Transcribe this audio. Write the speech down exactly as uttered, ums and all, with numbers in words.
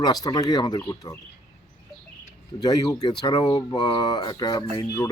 রাস্তাটাকেই আমাদের করতে হবে। তো যাই হোক, এছাড়াও একটা মেইন রোড।